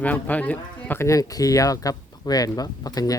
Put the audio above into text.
ผักกะแยงเขียวกับผักแว่นบ่ ผักกะแยง